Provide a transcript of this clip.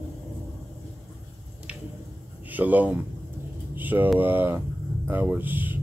Shalom. So I was